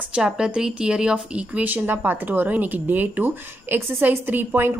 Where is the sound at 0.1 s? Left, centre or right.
Centre.